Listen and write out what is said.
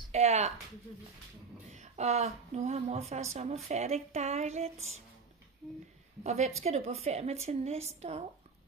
Ja. Og nu har mor og far sommerferie, det er ikke dejligt? Og hvem skal du på ferie med til næste år?